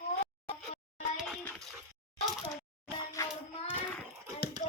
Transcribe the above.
Normal.